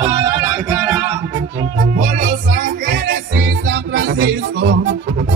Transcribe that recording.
Guadalajara, por Los Ángeles y San Francisco.